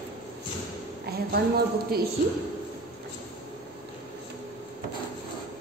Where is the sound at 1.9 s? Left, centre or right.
Right.